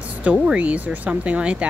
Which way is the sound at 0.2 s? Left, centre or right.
Centre.